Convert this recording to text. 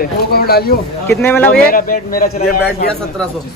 कितने में ये? मेरा बैट, मेरा चला ये बैट लिया 1700।